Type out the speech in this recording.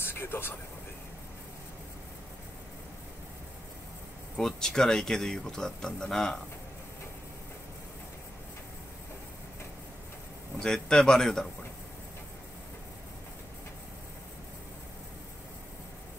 つけ出さねばね。こっちから行けということだったんだな。もう絶対バレるだろこれ。